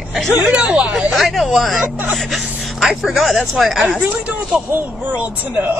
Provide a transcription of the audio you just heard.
You know why. I know why. I forgot, that's why I asked. I really don't want the whole world to know.